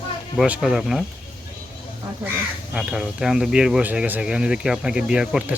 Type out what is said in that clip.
বয়স কত আপনার? 18। 18। তো এখন তো বিয়ের বয়স হয়ে গেছে, এখন যদি কেউ আপনাকে বিয়ে করতে